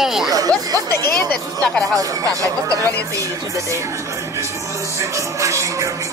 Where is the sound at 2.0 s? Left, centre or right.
Right.